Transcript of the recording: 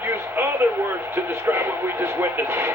Use other words to describe what we just witnessed.